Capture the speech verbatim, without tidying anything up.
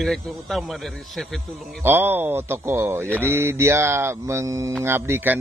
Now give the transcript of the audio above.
Direktur utama dari C V Tulung itu. Oh, toko. Ya. Jadi dia mengabdikan.